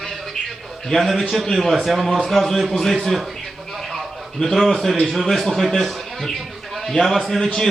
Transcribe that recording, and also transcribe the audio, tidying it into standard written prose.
Я не вичитую вас, я вам розказую позицію. Дмитро Васильович, ви вислухайте. Я вас не вичитую.